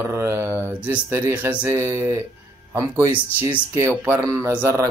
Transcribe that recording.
और जिस तरीके से हमको इस चीज़ के ऊपर नज़र।